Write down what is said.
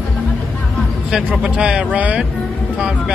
Central Pattaya Road. Time's about